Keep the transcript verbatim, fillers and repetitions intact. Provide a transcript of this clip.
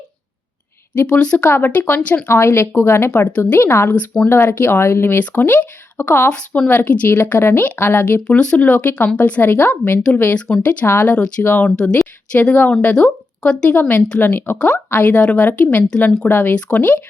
ఇది పులుసు కాబట్టి కొంచెం ఆయిల్ ఎక్కువగానే పడుతుంది. నాలుగు స్పూన్ల వరకు ఆయిల్ని వేసుకొని ఒక హాఫ్ స్పూన్ వరకు జీలకర్రని, అలాగే పులుసుల్లోకి కంపల్సరీగా మెంతులు వేసుకుంటే చాలా రుచిగా ఉంటుంది, చేదుగా ఉండదు. కొద్దిగా మెంతులని ఒక ఐదారు వరకు మెంతులను కూడా వేసుకొని.